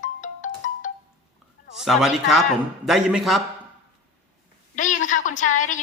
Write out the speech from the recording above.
สวัสดีครับผมได้ยินไหมครับ ได้ยินค่ะคุณชายได้ยิน。